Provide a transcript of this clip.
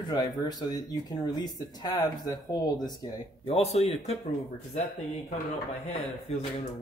Screwdriver so that you can release the tabs that hold this guy. You also need a clip remover because that thing ain't coming out by hand. It feels like I'm gonna